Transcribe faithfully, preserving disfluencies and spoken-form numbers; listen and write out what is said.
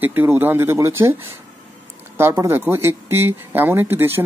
একটি করে উদাহরণ দিতে বলেছে। তারপরে দেখো, একটি এমন একটি দেশের।